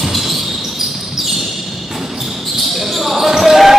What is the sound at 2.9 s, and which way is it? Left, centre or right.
Basketball bounce, centre.